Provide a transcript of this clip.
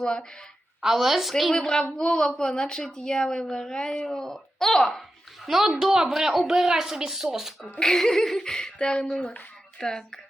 Але з Ти вибрав Олафа, значить, я вибираю. О! Ну добре, обирай собі соску. Так, ну, так.